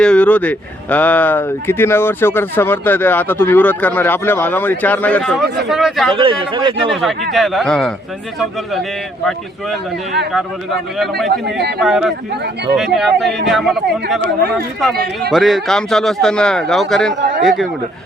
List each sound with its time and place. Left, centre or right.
0.0 s speech: centre
6.1 s speech: right
7.0 s speech: centre
9.2 s speech: centre
11.3 s speech: right
11.8 s speech: centre
14.9 s a man's voice: right
15.3 s speech: centre